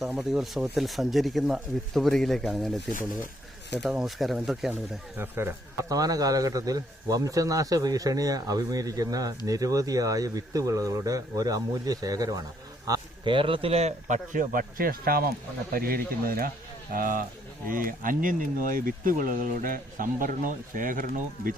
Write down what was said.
സാമ്പത്തികോത്സവത്തിൽ സഞ്ചരിക്കുന്ന വിത്തുപുരയിലേക്കാണ് ഞാൻ എത്തിയിട്ടുള്ളത്. ചേട്ടാ നമസ്കാരം, എന്തൊക്കെയാണ് ഇവിടെ? നമസ്കാരം. വർത്തമാന കാലഘട്ടത്തിൽ വംശനാശ ഭീഷണിയെ അഭിമുഖീകരിക്കുന്ന നിരവധിയായ വിത്ത് വിളകളുടെ ഒരു അമൂല്യ ശേഖരമാണ്. കേരളത്തിലെ ഭക്ഷ്യക്ഷാമം പരിഹരിക്കുന്നതിന് ഈ അന്യം നിന്നുപോയ വിത്ത് വിളകളുടെ സംഭരണവും ശേഖരണവും.